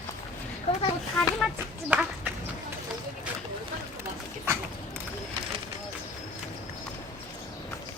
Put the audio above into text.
그러다가 다리만 찍지 마.